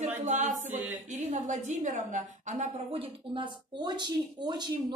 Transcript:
Мастер-классы. Вот Ирина Владимировна, она проводит у нас очень-очень много.